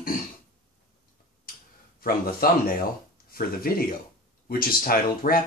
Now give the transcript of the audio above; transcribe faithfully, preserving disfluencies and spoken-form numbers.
From the thumbnail for the video, which is titled Rap.